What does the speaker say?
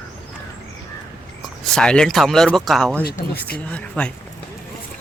Silent थांबल्यावर बघ का आवाज येतो मस्त यार भाई.